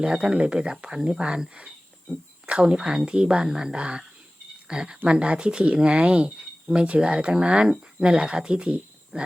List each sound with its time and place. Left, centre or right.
0.0 s speech: centre